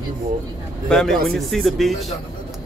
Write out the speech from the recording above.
Family, when you see the beach,